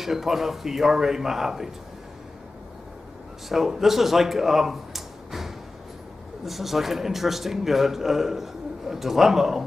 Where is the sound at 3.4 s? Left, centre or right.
Centre.